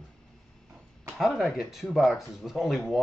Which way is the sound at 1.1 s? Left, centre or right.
Centre.